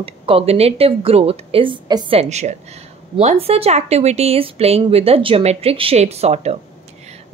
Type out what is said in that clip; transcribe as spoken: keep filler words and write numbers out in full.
Cognitive growth is essential. One such activity is playing with a geometric shape sorter.